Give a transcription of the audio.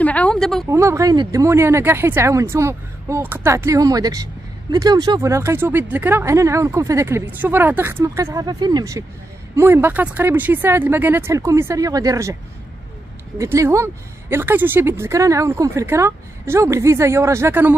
معاهم دابا هما بغا يندموني أنا كاع حيت عاونتهم وقطعت ليهم وداكشي. قلت لهم شوفوا لا لقيتو بيت الكرا أنا نعاونكم في هذاك البيت. شوفوا راه دخت ما بقيت عارفه فين نمشي. المهم باقا تقريبا شي ساعة المكانة تاع ال commissariat غادي نرجع. قلت لهم لقيتو شي بيت الكرا نعاونكم في الكرا. جاو بالفيزا هي وراجلها كانوا.